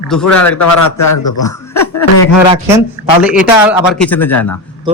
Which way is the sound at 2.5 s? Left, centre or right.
Centre.